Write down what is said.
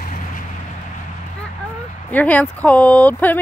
Uh-oh. Your hand's cold. Put them